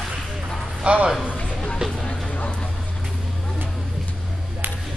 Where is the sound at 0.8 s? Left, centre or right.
Right.